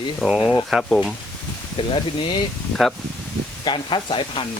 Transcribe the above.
โอ้ครับผม เสร็จแล้วทีนี้ ครับ การคัดสายพันธุ์